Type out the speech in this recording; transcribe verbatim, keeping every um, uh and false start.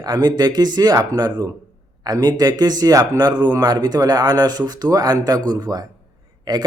আমি দেখেছি আপনার রুম। আমি দেখেছি আপনার রুম আরবিতে বলে আনা শুফতু আন্তা গুরফা।